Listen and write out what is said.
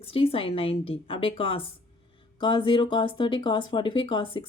60, sine 90. அப்படியே cos 0, cos 30, cos 45, cos 6.